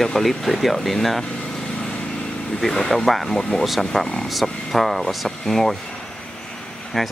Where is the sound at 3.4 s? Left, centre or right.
Centre.